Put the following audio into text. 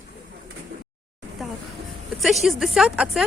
Так. Це 60, а це?